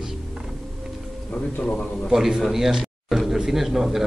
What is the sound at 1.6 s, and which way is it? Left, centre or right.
Speech, left.